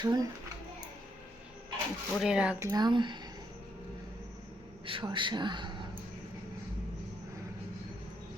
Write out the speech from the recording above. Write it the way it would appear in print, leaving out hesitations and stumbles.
উপরে রাখলাম শশা।